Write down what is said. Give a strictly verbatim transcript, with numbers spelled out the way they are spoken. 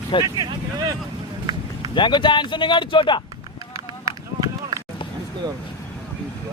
ഞങ്ങൾക്ക് ചാൻസ് ഉണ്ടെങ്കിൽ അടിച്ചോട്ടാ.